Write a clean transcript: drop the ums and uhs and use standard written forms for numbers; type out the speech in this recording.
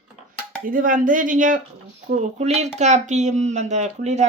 இது வந்து நீங்கள் குளிர் காப்பியும் அந்த குளிர்.